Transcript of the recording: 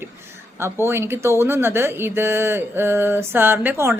അപ്പോൾ എനിക്ക് തോന്നുന്നത് ഇത് സാറിന്റെ കോണ്ടാക്ട്.